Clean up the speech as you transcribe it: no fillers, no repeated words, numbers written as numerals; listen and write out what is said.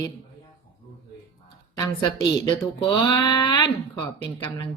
ตั้งสติเด้อทุกคน ขอเป็นกำลัง